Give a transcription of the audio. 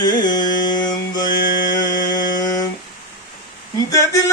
Dediler.